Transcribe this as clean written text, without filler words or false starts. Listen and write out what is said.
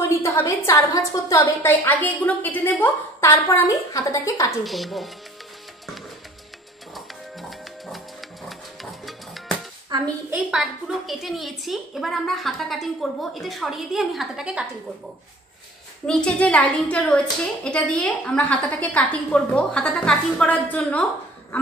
নিতে হবে, চার ভাঁজ করতে হবে, তাই আগে এগুলো কেটে নেব, তারপর আমি হাতাটাকে কাটিং করব। আমি এই পার্টগুলো কেটে নিয়েছি। এবার আমরা হাতা কাটিং করব। এটা সরিয়ে দিয়ে আমি হাতাটাকে কাটিং করব। নিচে যে লাইনিংটা রয়েছে এটা দিয়ে আমরা হাতাটাকে কাটিং করব। হাতাটা কাটিং করার জন্য